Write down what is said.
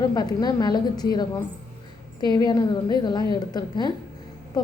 அப்புறம் பார்த்திங்கன்னா மிளகு, சீரகம் தேவையானது வந்து இதெல்லாம் எடுத்திருக்கேன். இப்போ.